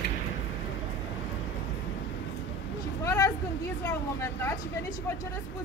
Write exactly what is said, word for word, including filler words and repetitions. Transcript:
Și vă răzgândiți la un moment dat și veniți și vă cereți scuze.